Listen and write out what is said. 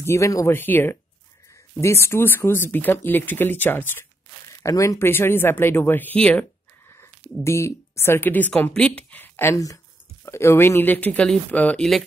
Given over here, these two screws become electrically charged, and when pressure is applied over here, the circuit is complete, and when electric